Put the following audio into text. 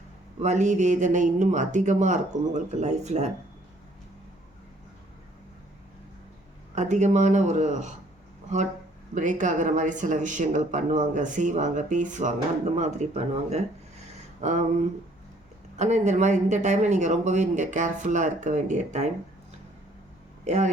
வலி வேதனை இன்னும் அதிகமாக இருக்கும் உங்களுக்கு லைஃப்பில். அதிகமான ஒரு ஹார்ட் பிரேக் ஆகிற மாதிரி சில விஷயங்கள் பண்ணுவாங்க, செய்வாங்க, பேசுவாங்க, அந்த மாதிரி பண்ணுவாங்க. ஆனால் இந்த மாதிரி இந்த டைமில் நீங்கள் ரொம்பவே நீங்கள் கேர்ஃபுல்லாக இருக்க வேண்டிய டைம். யார்.